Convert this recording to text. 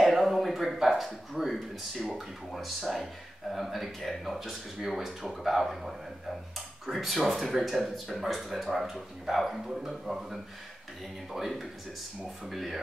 I normally bring it back to the group and see what people want to say. And again, not just because we always talk about embodiment. Groups are often very tempted to spend most of their time talking about embodiment rather than being embodied, because it's more familiar.